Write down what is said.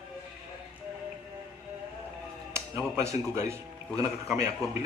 Napapansin ko guys, huwag nakakamay ako, ang bilis.